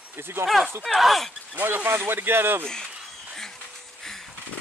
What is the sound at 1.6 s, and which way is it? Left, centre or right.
Speech, right.